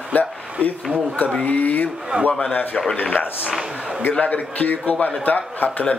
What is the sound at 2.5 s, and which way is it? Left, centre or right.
A man's voice, left.